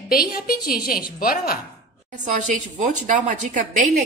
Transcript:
Bem rapidinho, gente, bora lá. Olha só, gente, vou te dar uma dica bem legal.